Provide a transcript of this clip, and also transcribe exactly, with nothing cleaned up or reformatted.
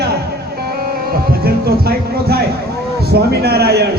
ભજન તો થાય કે ન થાય? સ્વામિનારાયણ.